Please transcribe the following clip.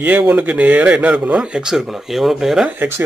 A1க்கு நேராக என்ன இருக்கணும்? எக்ஸ் இருக்கணும். A1க்கு நேராக எக்ஸ்.